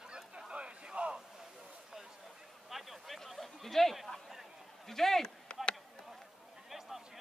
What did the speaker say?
DJ! DJ!